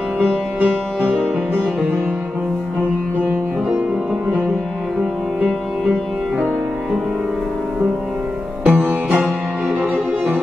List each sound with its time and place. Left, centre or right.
5.9 s music: centre
8.7 s music: right